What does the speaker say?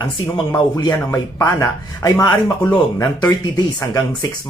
Ang sino mang mahuhulihan ng may pana ay maaaring makulong ng 30 days hanggang 6